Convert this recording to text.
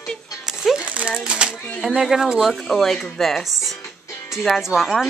See? And they're going to look like this. Do you guys want one?